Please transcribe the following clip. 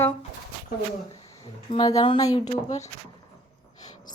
মানে জানো না ইউটিউবার।